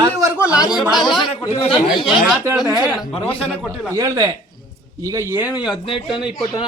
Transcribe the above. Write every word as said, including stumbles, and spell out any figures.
ಅಲ್ಲಿವರೆಗೂ ಲಾರಿ ಬಿಡಲ್ಲ. ಮಾತು ಹೇಳ್ದೆ. ಭರವಸೆನೇ ಕೊಟ್ಟಿಲ್ಲ. ಹೇಳ್ದೆ, ಈಗ ಏನು ಈ ಹದಿನೈದು ಟನ್, ಇಪ್ಪತ್ತು ಟನ್.